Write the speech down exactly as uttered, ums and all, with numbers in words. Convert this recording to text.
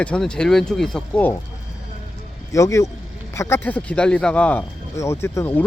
저는 제일 왼쪽에 있었고 여기 바깥에서 기다리다가 어쨌든 오른.